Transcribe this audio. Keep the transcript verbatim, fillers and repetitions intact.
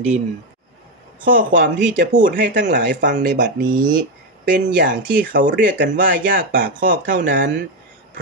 ดิน ข้อความที่จะพูดให้ทั้งหลายฟังในบัดนี้ เป็นอย่างที่เขาเรียกกันว่ายากปากคอกเท่านั้น